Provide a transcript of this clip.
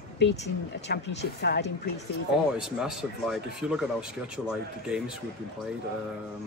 Beating a championship side in pre-season? Oh, it's massive. Like, if you look at our schedule, like the games we've been played,